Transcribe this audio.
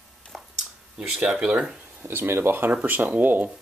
Your scapular is made of 100% wool.